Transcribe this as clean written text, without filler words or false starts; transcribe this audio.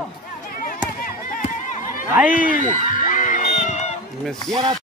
भाइ। Miss.